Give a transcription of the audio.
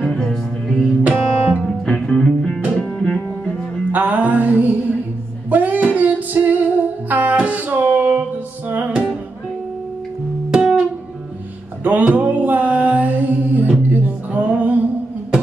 I waited till I saw the sun. I don't know why it didn't come.